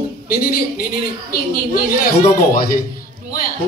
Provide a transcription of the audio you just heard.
Nín nín nín nín nín. Nhìn nhìn nhìn. Hôn cao cổ hả chị? Đúng rồi ạ.